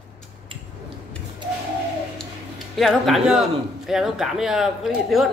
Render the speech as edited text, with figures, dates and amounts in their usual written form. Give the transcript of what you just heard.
Cái nhà thông cảm nhá, cái nhà thông cảm có bị đứa.